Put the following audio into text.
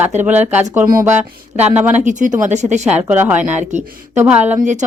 রাতের বেলার কাজকর্ম বা রান্নাবান্না কিছুই তোমাদের সাথে শেয়ার করা হয় না আর কি। তো ভাবলাম যে।